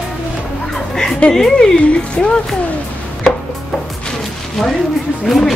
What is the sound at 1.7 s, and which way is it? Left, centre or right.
Speech, left.